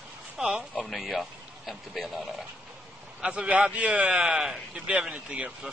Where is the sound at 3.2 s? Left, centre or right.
Centre.